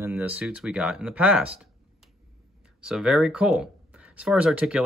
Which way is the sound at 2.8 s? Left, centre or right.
Centre.